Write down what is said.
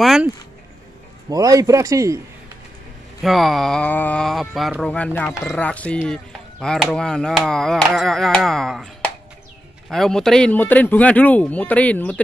Mulai beraksi. Ya, barongannya beraksi. Barongan. Ya. Ayo muterin, muterin bunga dulu, muterin, muterin.